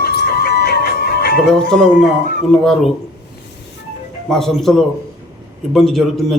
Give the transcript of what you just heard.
ఒక వ్యవస్థలో ఉన్నవారు మా సంస్థలో ఇబ్బంది జరుగుతుందని.